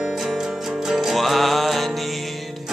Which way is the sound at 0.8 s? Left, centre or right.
Centre.